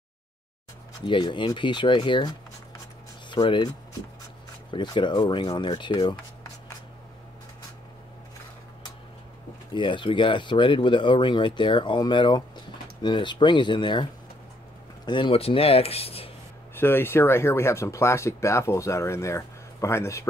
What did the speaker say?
You got your end piece right here, threaded. Looks like it's got an O-ring on there too. Yes, we got it threaded with an O-ring right there, all metal. And then the spring is in there. And then what's next? So you see right here we have some plastic baffles that are in there behind the spring.